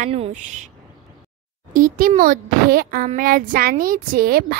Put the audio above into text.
মানুষ। ইতিমধ্যে আমরা জানি যে।